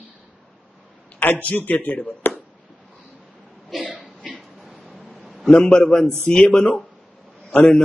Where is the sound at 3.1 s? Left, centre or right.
Left.